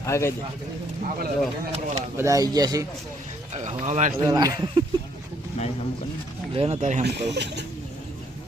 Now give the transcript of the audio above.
હા, કહી દે. જો, બધા આવી ગયા છે. મારી હમ કરી લે ને, તારે હમ કરું.